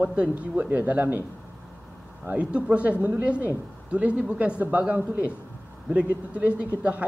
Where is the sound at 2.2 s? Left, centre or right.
Right.